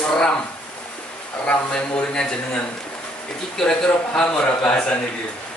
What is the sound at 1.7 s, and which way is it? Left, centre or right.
A man's voice, centre.